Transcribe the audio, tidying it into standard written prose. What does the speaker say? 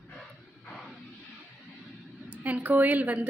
And கோயில் வந்து.